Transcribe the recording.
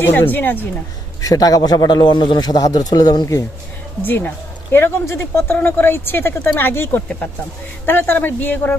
জি না, জি না, জি না। সে টাকা পয়সা পাঠালো, অন্যজনের সাথে হাত ধরে চলে যাবেন কি? জি না। এরকম যদি প্রতারণা করার ইচ্ছে থাকে তো আমি আগেই করতে পারতাম, তাহলে তার আমার বিয়ে করার।